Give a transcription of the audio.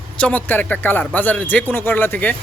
চমৎকার একটা কালার, বাজারের যে কোনো করলা থেকে।